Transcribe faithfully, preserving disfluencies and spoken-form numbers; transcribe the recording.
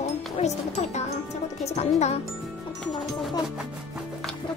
올리지도 못하겠다. 제거도 되지도 않는다. 이렇게 생각을 했었는데.